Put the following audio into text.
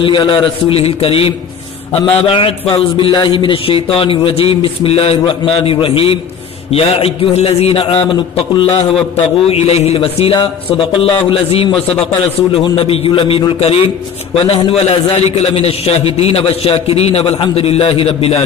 अला रसूलिहिल करीम। अम्मा बाद, फ़अऊज़ु बिल्लाहि मिनश शैतानिर रजीम। बिस्मिल्लाहिर रहमानिर रहीम। या अय्युहल्लज़ीना आमनुत्तकुल्लाह वब्तगू इलैहिल वसीला। सदक़ल्लाहुल अज़ीम व सदक़ रसूलुहुन नबिय्युल अमीनुल करीम व नहनु अला ज़ालिका लमिनश शाहिदीन वश्शाकिरीन वल्हम्दुलिल्लाहि रब्बिल।